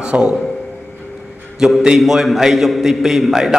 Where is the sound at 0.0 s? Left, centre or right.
Right.